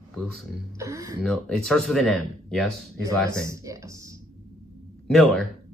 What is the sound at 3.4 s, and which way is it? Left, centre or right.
Speech, centre.